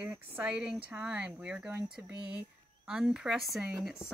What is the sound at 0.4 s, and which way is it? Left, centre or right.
Speech, centre.